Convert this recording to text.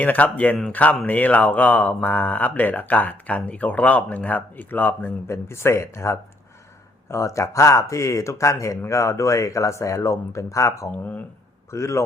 นะครับเย็นค่ำนี้เราก็มาอัปเดตอากาศกันอีกรอบหนึ่งครับ อีกรอบหนึ่งเป็นพิเศษนะครับ ก็จากภาพที่ทุกท่านเห็นก็ด้วยกระแสลมเป็นภาพของพื้นลม